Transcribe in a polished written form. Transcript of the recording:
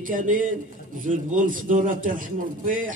Kanin, zud Bulfḍur, ad t-irḥem Ṛebbi.